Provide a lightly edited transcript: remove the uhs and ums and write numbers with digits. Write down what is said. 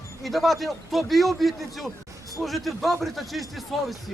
І давати тобі обітницю служити в добрій та чистій совісті.